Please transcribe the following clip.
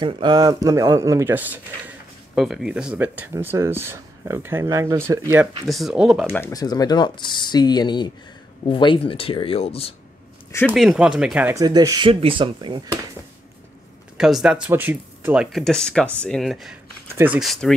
Let me just overview this is a bit. Tensors. Okay, magnetism. Yep, this is all about magnetism. I do not see any wave materials. Should be in quantum mechanics. There should be something, because that's what you like discuss in Physics 3.